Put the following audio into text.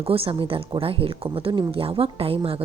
ಮಲ್ಗೋ ಸಮಯದಲ್ಲಿ ಕೂಡ ಹೇಳ್ಕೊಬೋದು. ನಿಮ್ಗೆ ಯಾವಾಗ ಟೈಮ್ ಆಗುತ್ತೋ.